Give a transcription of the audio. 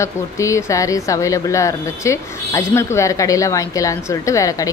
குர்த்தி, சாரீஸ் அவைலபிளாக இருந்துச்சு. அஜ்மலுக்கு வேறு கடையில் வாங்கிக்கலான்னு சொல்லிட்டு வேறு கடை.